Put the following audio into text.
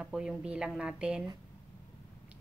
Po yung bilang natin.